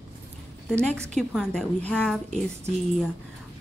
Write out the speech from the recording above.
The next coupon that we have is the